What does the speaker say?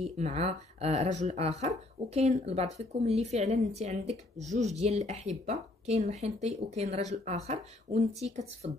مع رجل آخر. وكاين البعض فيكم اللي فعلا انت عندك جوج ديال الأحبة، كاين الحنطي وكاين رجل آخر، وانت كتفضلي.